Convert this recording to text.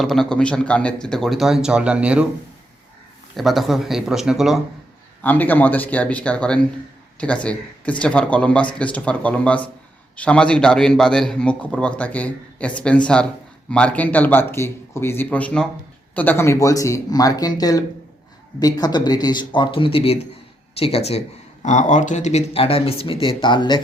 পরিকল্পনা কমিশন কার নেতৃত্বে গঠিত হয়? জওহরলাল নেহরু। এবার দেখো এই প্রশ্নগুলো। আমেরিকা মহাদেশ কে আবিষ্কার করেন? ঠিক আছে, ক্রিস্টোফার কলম্বাস, ক্রিস্টোফার কলম্বাস। সামাজিক ডারউইনবাদের মুখ্য প্রবক্তাকে? স্পেন্সার। মার্কেন্টাইলবাদ কি? খুব ইজি প্রশ্ন। তো দেখো আমি বলছি, মার্কেন্টাইল বিখ্যাত ব্রিটিশ অর্থনীতিবিদ, ঠিক আছে, অর্থনীতিবিদ অ্যাডাম স্মিথে তার লেখা।